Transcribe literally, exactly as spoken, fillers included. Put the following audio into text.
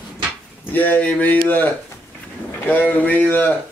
Yay, Mila. Go, Mila.